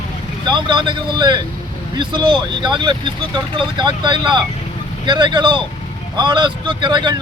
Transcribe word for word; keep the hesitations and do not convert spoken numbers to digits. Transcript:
ಚಾಮರಾಜನಗರದಲ್ಲಿ ಬಿಸಿಲು, ಈಗಾಗಲೇ ಬಿಸಿಲು ತಡ್ಕೊಳ್ಳೋದಕ್ಕೆ ಆಗ್ತಾ ಇಲ್ಲ. ಕೆರೆಗಳು, ಬಹಳಷ್ಟು ಕೆರೆಗಳನ್ನ.